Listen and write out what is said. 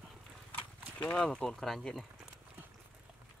ជឿមកកូនក្រាញ់ទៀតនេះ។